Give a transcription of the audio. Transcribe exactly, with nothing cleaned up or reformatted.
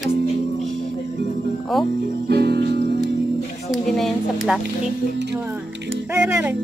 Oh. Hindi na yan sa plastic. Ray, ray, ray.